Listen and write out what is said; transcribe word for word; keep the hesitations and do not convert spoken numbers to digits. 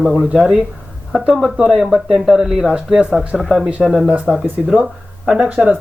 ಜಾರಿ. ಹತ್ತೊಂಬತ್ತು ನೂರ ಎಂಬತ್ತೆಂಟರಲ್ಲಿ ರಾಷ್ಟ್ರೀಯ ಸಾಕ್ಷರತಾ ಮಿಷನ್ ಅನ್ನು ಸ್ಥಾಪಿಸಿದ್ರು. ಅನಕ್ಷರಸ್ಥ.